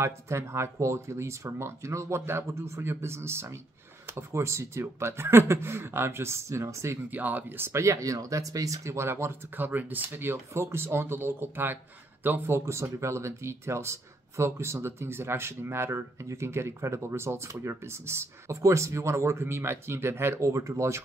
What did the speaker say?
5 to 10 high quality leads per month. You know what that would do for your business? I mean, of course you do, but I'm just, you know, stating the obvious. But yeah, you know, that's basically what I wanted to cover in this video. Focus on the local pack. Don't focus on the relevant details. Focus on the things that actually matter, and you can get incredible results for your business. Of course, if you want to work with me, my team, then head over to